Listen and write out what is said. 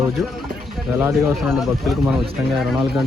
రోజు వేలాదిగా వస్తున్న భక్తులకు మనం ఉచితంగా 24 గంటలు.